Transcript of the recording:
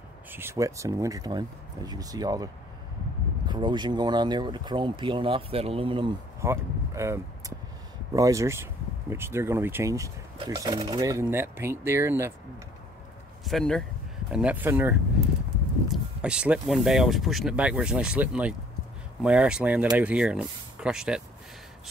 She sweats in the wintertime. As you can see, all the corrosion going on there with the chrome peeling off that aluminum hot risers, which they're going to be changed. There's some red in that paint there in the fender, and that fender, I slipped one day. I was pushing it backwards and I slipped and my arse landed out here and it crushed that.